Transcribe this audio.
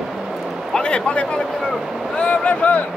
Pale, pale, pale, pale.